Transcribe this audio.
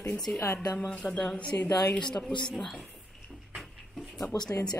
Si Adam, mga kadarang, si Darius tapos na. Tapos na yan si